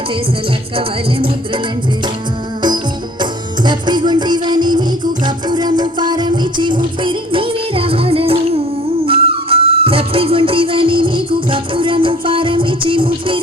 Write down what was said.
లక్క వలె ముద్రలంటరా. తప్పిగొంటివని నీకు కప్పురము పారమిచి ముప్పిరి నీవే రహనము. తప్పిగొంటివని నీకు కప్పురము పారమిచి ముప్పిరి.